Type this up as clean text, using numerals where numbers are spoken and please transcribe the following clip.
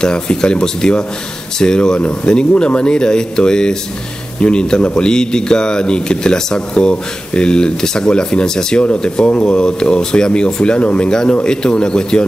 Fiscal impositiva se deroga o no. De ninguna manera esto es ni una interna política, ni que te la saco, te saco la financiación o te pongo, o soy amigo fulano o mengano. Esto es una cuestión.